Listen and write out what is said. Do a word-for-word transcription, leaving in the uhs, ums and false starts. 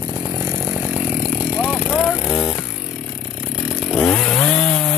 Achtung!